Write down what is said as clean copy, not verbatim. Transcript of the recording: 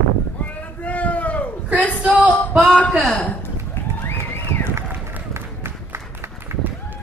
Crystal Baca.